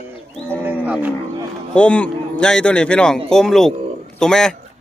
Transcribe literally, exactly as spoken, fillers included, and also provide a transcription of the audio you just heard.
คมหนึ่งครับ โคมใหญ่ตัวนี้พี่น้องโคมลูกตัวแม่